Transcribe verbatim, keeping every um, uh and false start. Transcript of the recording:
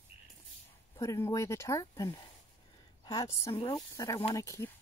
Putting away the tarp and have some rope that I want to keep.